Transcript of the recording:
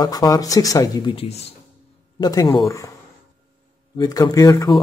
Work for 6 IGBTs, nothing more. With compared to